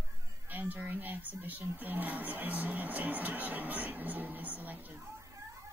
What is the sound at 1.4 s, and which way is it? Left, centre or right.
Music, right.